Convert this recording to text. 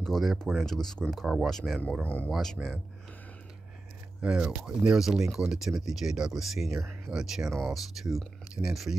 Go there, Port Angeles Sequim Car Wash Man, Motorhome Wash Man. And there's a link on the Timothy J. Douglas Sr. Channel also too. And then for